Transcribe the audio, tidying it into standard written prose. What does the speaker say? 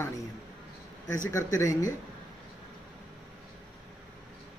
है। ऐसे करते रहेंगे।